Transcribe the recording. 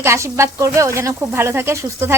আশীর্বাদ করবে, ও যেন খুব ভালো থাকে, সুস্থ থাকে।